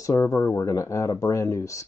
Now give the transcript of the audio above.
Server. We're going to add a brand new